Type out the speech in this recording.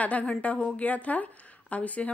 आधा घंटा हो गया था। अब इसे हम।